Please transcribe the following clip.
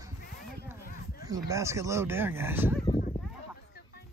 There's a basket load there, guys.